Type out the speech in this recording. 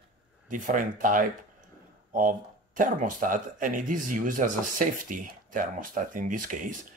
Different type of thermostat, and it is used as a safety thermostat in this case.